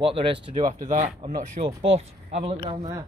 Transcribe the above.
What there is to do after that, I'm not sure, but have a look down there.